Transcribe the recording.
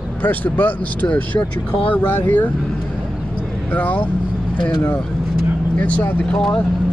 Press the buttons to shut your car right here and all. And inside the car,